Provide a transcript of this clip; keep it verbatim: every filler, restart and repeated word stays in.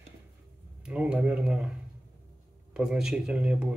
Ну, наверное, позначительнее будет.